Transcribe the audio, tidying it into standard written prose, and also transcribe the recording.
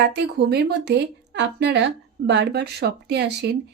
রাতে ঘুমের মধ্যে আপনারা বারবার স্বপ্নে আসেন।